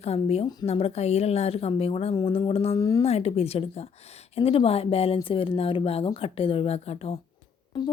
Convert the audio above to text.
കമ്പിയും നമ്മുടെ കയ്യിലുള്ള ആ ഒരു കമ്പിയും കൂടെ മൂന്നും കൂടെ നന്നായിട്ട് പിരിച്ചെടുക്കുക. എന്നിട്ട് ബാലൻസ് വരുന്ന ആ ഒരു ഭാഗം കട്ട് ചെയ്ത് ഒഴിവാക്കുക കേട്ടോ. അപ്പോൾ.